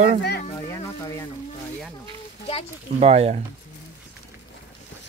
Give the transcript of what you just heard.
Todavía no, todavía no, todavía no. Vaya.